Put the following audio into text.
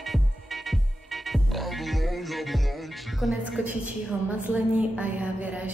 Konec kočičího mazlení a já vyrážím.